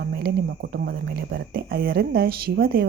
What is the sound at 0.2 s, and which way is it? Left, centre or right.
Speech, right.